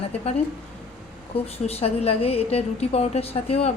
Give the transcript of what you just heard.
বানাতে পারেন, খুব সুস্বাদু লাগে। এটা রুটি পরোটার সাথেও।